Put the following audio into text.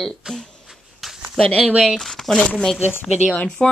But anyway, wanted to make this video informative.